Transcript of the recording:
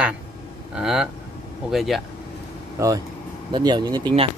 Đó, ok chưa? Rồi, rất nhiều những cái tính năng.